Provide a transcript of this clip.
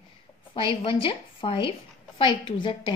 5 1 जा 5, 5 2 जा 10।